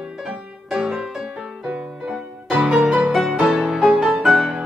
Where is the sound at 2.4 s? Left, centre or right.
Centre.